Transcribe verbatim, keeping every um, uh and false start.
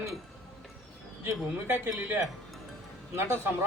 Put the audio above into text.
जी भूमिका केलेली आहे नटसम्राट.